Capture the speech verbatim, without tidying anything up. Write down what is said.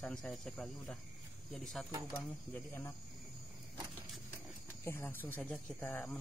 Dan saya cek lagi udah jadi satu lubangnya, jadi enak. Oke, langsung saja kita.